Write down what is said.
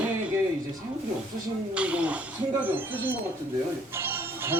연예계 이제 생각이 없으신 거 같은데요. 잘.